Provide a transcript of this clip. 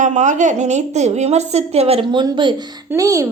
நினைத்து விமர்சித்தவர் முன்பு நீ.